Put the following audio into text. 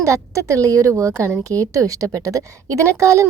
ഇതിന്റെ അറ്റത്തുള്ള ഈ ഒരു വർക്കാണ് എനിക്ക് ഏറ്റവും ഇഷ്ടപ്പെട്ടത്. ഇതിനേക്കാളും.